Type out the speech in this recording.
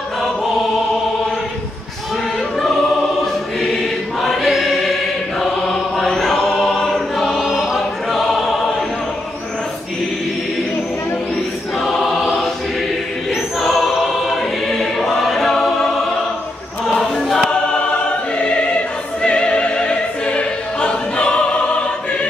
Тобой. Шир дружбы морей до полярного края раскинулись наши леса и поля. Одна ты на свете, одна ты.